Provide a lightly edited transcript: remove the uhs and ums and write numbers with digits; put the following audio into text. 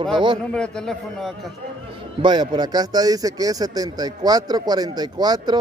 Por favor. Mi número de teléfono acá. Vaya, por acá está, dice que es 74 44.